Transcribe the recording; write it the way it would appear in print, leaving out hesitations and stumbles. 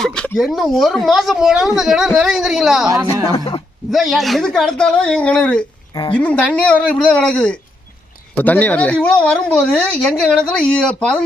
என்ன ஒரு மாசம் போனாலும் இந்த கிணறு நிறையுங்கிறீங்களா? இதான் எதுக்கு அடுத்தாலும் எங்க கிணறு இன்னும் தண்ணியே வரல, இப்படிதான் கிடக்குது. இப்போ தண்ணி வரல. இவ்வளோ வரும்போது எங்க கிணத்துல 15.